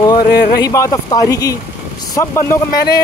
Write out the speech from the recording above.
और रही बात अफ्तारी की, सब बंदों को मैंने।